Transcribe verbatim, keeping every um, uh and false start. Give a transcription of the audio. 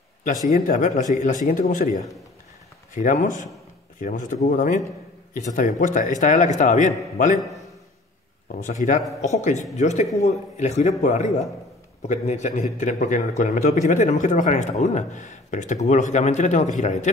La siguiente, a ver, la, la siguiente, ¿cómo sería? Giramos, giramos este cubo también, y esta está bien puesta. Esta era la que estaba bien, ¿vale? Vamos a girar. Ojo que yo este cubo le giré por arriba, porque, porque con el método principiante tenemos que trabajar en esta columna. Pero este cubo, lógicamente, le tengo que girar entero.